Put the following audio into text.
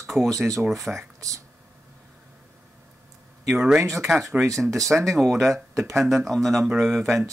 Causes or effects. You arrange the categories in descending order dependent on the number of events.